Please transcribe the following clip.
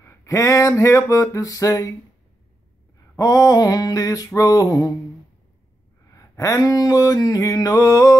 Can't help but to say, on this road, and wouldn't you know,